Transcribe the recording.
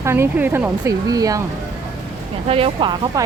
ทางนี้คือถนนสีเวียง เนี่ยถ้าเลี้ยวขวาเข้าไป